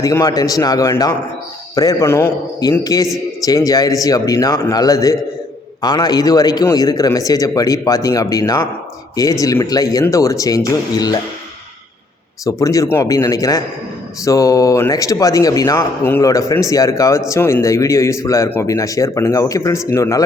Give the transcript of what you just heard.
அதிகமாக டென்ஷன் ஆக வேண்டாம். ப்ரேயர் பண்ணுவோம். In case change ஆயிடுச்சு அப்படின்னா நல்லது. ஆனால் இது வரைக்கும் இருக்கிற மெசேஜை படி பார்த்தீங்க அப்படின்னா ஏஜ் லிமிட்டில் எந்த ஒரு சேஞ்சும் இல்லை. ஸோ புரிஞ்சிருக்கும் அப்படின்னு நினைக்கிறேன். ஸோ நெக்ஸ்ட்டு பார்த்தீங்க அப்படின்னா உங்களோட ஃப்ரெண்ட்ஸ் யாருக்காச்சும் இந்த வீடியோ யூஸ்ஃபுல்லாக இருக்கும் அப்படின்னா ஷேர் பண்ணுங்கள். ஓகே ஃப்ரெண்ட்ஸ், இன்னொரு நல்ல